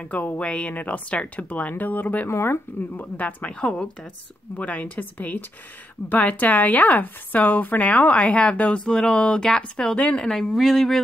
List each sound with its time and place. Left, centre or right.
0.1 s speech: left
2.2 s speech: left
3.0 s speech: left
4.6 s speech: left; by 11.0 s centre